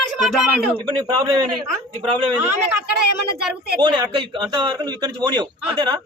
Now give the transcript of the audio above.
ఇప్పుడు నీ ప్రాబ్లం ఏంది? నీ ప్రాబ్లం ఏంది? ఆమెకు అక్కడ ఏమన్నా జరిగితే పోనీ అక్క, అంతవరకు నువ్వు ఇక్కడ నుంచి పోనీయవు, అంతేనా?